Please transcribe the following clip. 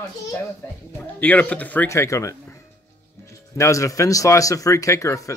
You got to put the fruitcake on it. Now, is it a thin slice of fruitcake or a